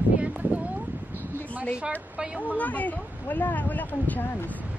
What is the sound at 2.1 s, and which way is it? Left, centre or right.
Speech, centre.